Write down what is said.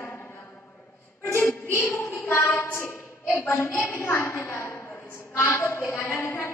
લાગુ પડે. પણ જે દ્વિમુખી કારક છે એ બંને વિધાનને લાગુ પડે છે. કાં તો પહેલાના વિધાન.